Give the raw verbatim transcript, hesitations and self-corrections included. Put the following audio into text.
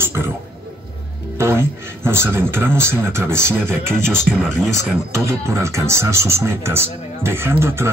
Próspero. Hoy, nos adentramos en la travesía de aquellos que lo arriesgan todo por alcanzar sus metas, dejando atrás